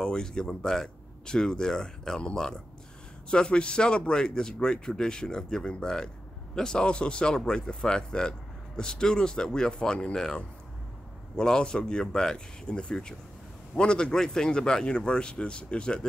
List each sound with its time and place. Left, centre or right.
0.0 s speech: centre